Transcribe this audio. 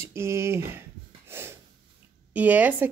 E essa